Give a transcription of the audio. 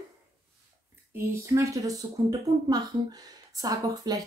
Ich möchte das so kunterbunt machen, sage auch vielleicht